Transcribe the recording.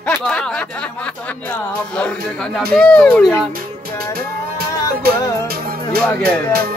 Tenemos Sonia, Flor de Caña Victoria. You again.